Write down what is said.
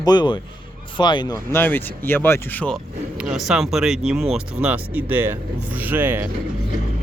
Файно. Навіть я бачу, що сам передній мост в нас іде вже.